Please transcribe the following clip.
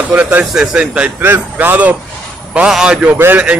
Está en 63 grados. Va a llover en